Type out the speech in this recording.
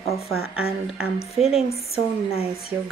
Offer, and I'm feeling so nice, you.